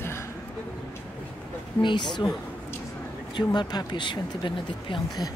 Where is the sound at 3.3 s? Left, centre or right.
Left.